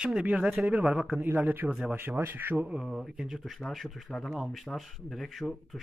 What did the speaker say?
Şimdi bir de Tele1 var. Bakın ilerletiyoruz yavaş yavaş. Şu ikinci tuşlar, şu tuşlardan almışlar. Direkt şu tuş.